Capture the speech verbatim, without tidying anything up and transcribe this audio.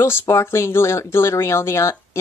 Real sparkly and gl- glittery on the uh,